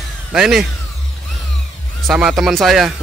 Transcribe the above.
Nah ini sama teman saya.